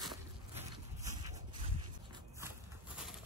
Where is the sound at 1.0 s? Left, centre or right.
Centre.